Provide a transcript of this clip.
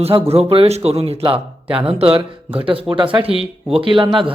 तुझा गृहप्रवेश करून घेतला. त्यानंतर घटस्फोटासाठी वकिलांना.